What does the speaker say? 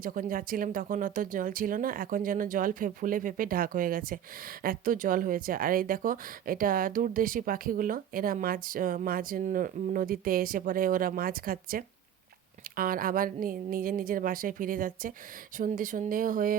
যখন যাচ্ছিলাম তখন অত জল ছিল না, এখন যেন জল ফুলে ফেপে ঢাক হয়ে গেছে, এত জল হয়েছে। আর এই দেখো, এটা দূরদেশি পাখিগুলো, এরা মাছ মাছ নদীতে এসে পরে ওরা মাছ খাচ্ছে আর আবার নিজের নিজের বাসায় ফিরে যাচ্ছে। সন্ধে সন্ধে হয়ে।